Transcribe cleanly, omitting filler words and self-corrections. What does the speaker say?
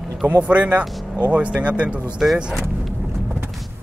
Y cómo frena, ojo, estén atentos ustedes.